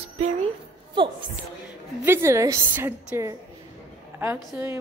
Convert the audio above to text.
Sperry Falls Visitor Center. Actually,